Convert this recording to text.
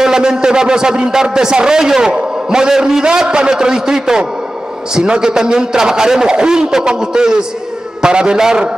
Solamente vamos a brindar desarrollo, modernidad para nuestro distrito, sino que también trabajaremos junto con ustedes para velar.